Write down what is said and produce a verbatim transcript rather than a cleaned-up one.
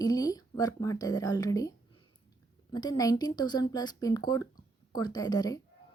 ಇಲ್ಲಿ ವರ್ಕ್ ಮಾಡ್ತಾ ಇದ್ದಾರೆ ಆಲ್ರೆಡಿ. ಮತ್ತು nineteen thousand plus pin code ಕೊಡ್ತಾ ಇದ್ದಾರೆ.